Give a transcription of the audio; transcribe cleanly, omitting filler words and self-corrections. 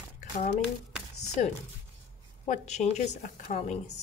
Coming soon. What changes are coming